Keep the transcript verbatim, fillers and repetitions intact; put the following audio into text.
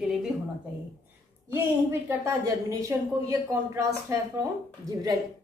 के लिए भी होना चाहिए। ये इनहिबिट करता है जर्मिनेशन को। ये कॉन्ट्रास्ट है फ्रॉम जिब्रेल।